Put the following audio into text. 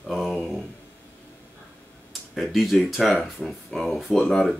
And DJ Ty from Fort Lauderdale.